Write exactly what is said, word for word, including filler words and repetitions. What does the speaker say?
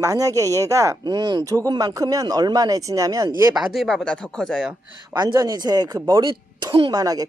만약에 얘가 음, 조금만 크면 얼마나 지냐면 얘 마두이바보다 더 커져요. 완전히 제 그 머리통만하게.